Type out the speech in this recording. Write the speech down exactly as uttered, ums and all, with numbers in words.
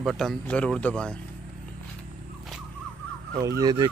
Button ज़रूर दबाएं। और ये देख।